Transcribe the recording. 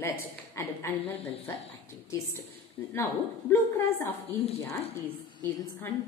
And animal welfare activities. Now, Blue Cross of India is in